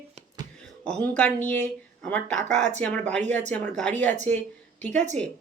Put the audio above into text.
অহংকার নিয়ে, আমার টাকা আছে, আমার বাড়ি আছে, আমার গাড়ি আছে, ঠিক আছে?